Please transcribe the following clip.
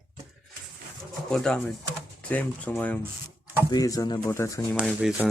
Podamy tym, co mają wyjedzone, bo te, co nie mają wyjedzone,